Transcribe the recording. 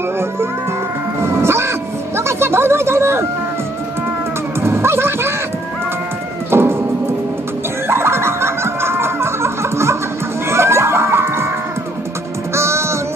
শালা তোকে আজকে ধরবোই ধরবো। ওই শালা শালা।